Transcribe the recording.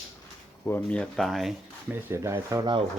กลัวเมียตายไม่เสียดายเท่าเหล้า